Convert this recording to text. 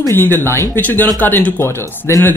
We'll need a lime, which we're gonna cut into quarters. Then in a